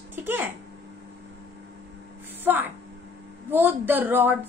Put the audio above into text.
ठीक है। Fought both the rod.